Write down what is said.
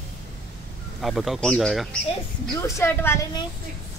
आप बताओ कौन जाएगा? इस ब्लू शर्ट वाले ने।